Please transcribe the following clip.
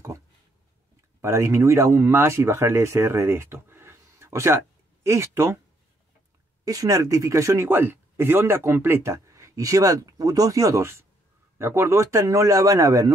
Para disminuir aún más y bajar el ESR de esto. O sea, esto es una rectificación igual, es de onda completa y lleva dos diodos. ¿De acuerdo? Esta no la van a ver, no.